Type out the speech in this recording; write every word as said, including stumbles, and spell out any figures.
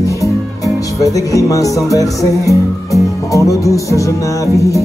Je fais des grimaces inversées, en eau douce je navigue.